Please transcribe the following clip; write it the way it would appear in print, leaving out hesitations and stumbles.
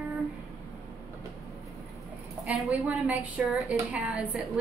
And we want to make sure it has at